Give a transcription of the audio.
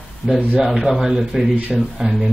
There is ultraviolet radiation and